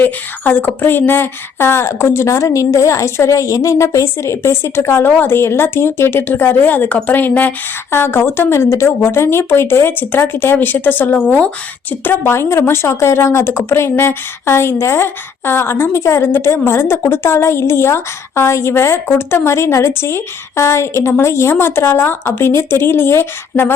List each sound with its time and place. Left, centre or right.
0.0 s speech: left